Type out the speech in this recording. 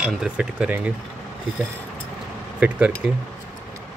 अंदर फिट करेंगे, ठीक है। फिट करके।